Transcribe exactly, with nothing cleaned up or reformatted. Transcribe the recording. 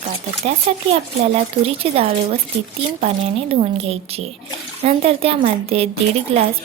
का? तर त्यासाठी आपल्याला तुरीची डाळ व्यवस्थित तीन पाण्याने धुवून घ्यायची आहे. नंतर त्यामध्ये दीड ग्लास.